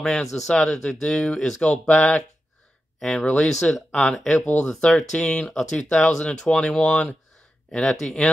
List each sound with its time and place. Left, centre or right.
0.0 s speech: centre; by 2.0 s left
2.0 s speech: centre
5.5 s speech: centre